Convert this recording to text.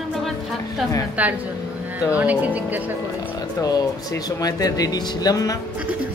আমরা থাকতাম না তার জন্য। তো অনেকে জিজ্ঞাসা করেছে। তো সেই সময়তে রেডি ছিলাম না।